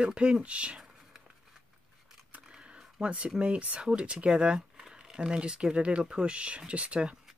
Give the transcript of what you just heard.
Little pinch. Once it meets, hold it together and then just give it a little push just to